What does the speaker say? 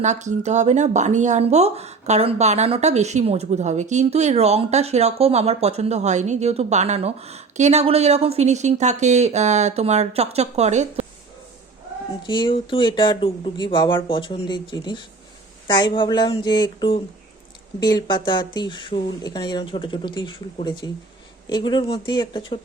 না কিনতে হবে না, বানিয়ে আনবো, কারণ বানানোটা বেশি মজবুত হবে। কিন্তু এর রঙটা সেরকম আমার পছন্দ হয়নি, যেহেতু বানানো। কেনাগুলো যেরকম ফিনিশিং থাকে, তোমার চকচক করে। যেহেতু এটা ডুগডুগি বাবার পছন্দের জিনিস, তাই ভাবলাম যে একটু বেলপাতা, ত্রিশূল, এখানে যেরকম ছোটো ছোটো ত্রিশূল করেছি, এগুলোর মধ্যেই একটা ছোট্ট।